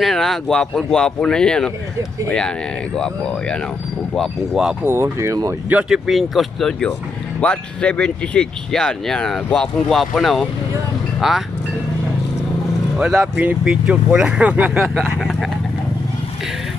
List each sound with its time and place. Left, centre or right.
0.0 s speech: centre
3.0 s speech: centre
4.8 s speech: right
5.9 s speech: centre
7.3 s speech: centre
12.9 s speech: centre
14.8 s speech: centre